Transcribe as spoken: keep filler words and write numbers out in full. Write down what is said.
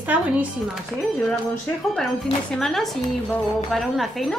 Está buenísima, ¿sí? Yo lo aconsejo para un fin de semana, sí, o para una cena.